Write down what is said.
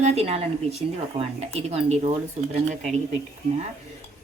తినాలనిపించింది ఒక వంట. ఇదిగోండి, రోలు శుభ్రంగా కడిగి పెట్టుకున్న.